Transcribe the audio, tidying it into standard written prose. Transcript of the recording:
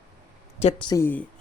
74